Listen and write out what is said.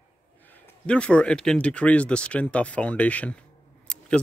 Therefore, it can decrease the strength of foundation, because